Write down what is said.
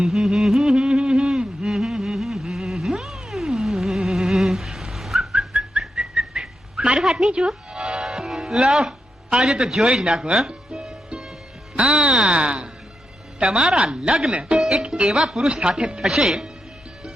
મારો હાથ નહીં જુઓ. લાવ, આજે તો જોઈ જ નાખું. હા, તમારા લગ્ન એક એવા પુરુષ સાથે થશે.